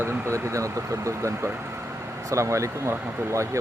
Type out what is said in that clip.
যেন তাদেরকে জান্নাতুল ফেরদৌস দান করে। আসসালামু আলাইকুম রহমতুল্লাহি।